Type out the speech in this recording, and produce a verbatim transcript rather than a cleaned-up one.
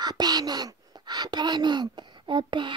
Batman, Batman, a.